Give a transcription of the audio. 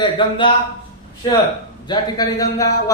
गंगा शहर, ज्या ठिकाणी गंगा.